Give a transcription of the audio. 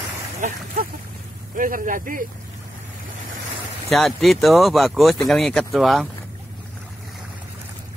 Wes jadi. Jadi tuh bagus, tinggal ngikat doang.